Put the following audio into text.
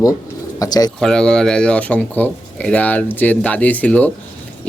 আচ্ছা, খরা গলা রেজা অসংখ্য। এরার যে দাদি ছিল।